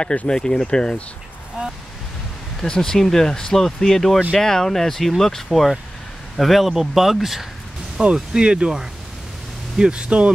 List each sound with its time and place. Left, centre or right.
0.0 s speech: left
2.6 s speech: centre
8.0 s speech: right